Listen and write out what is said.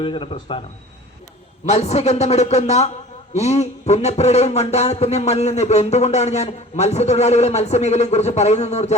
യുവജന പ്രസ്ഥാനം. മത്സ്യഗന്ധമെടുക്കുന്ന ഈ പുന്നപ്രയുടെയും വണ്ടാനത്തിന്റെയും മണ്ണിൽ നിന്ന് എന്തുകൊണ്ടാണ് ഞാൻ മത്സ്യത്തൊഴിലാളികളെ മത്സ്യമേഖലയെ കുറിച്ച് പറയുന്നതെന്ന് വെച്ചാൽ.